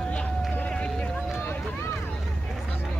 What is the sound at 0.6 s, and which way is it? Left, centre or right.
Run, centre.